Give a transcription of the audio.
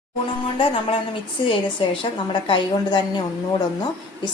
സ്പൂണും കൊണ്ട് നമ്മളൊന്ന് മിക്സ് ചെയ്ത ശേഷം നമ്മുടെ കൈ കൊണ്ട് തന്നെ ഒന്നുകൂടെ ഒന്ന് ഈ